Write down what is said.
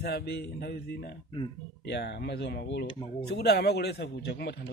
Sabe nthawi zina ya maziwa makolo. Makolo. Sikuti akamakuletsa kuja kumathanda.